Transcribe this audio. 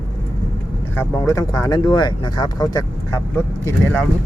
นะครับมองรถทางขวานั่นด้วยนะครับเขาจะขับรถกินเลนเราหรือ